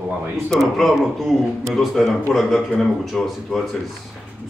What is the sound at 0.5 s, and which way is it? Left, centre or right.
A man's voice, centre.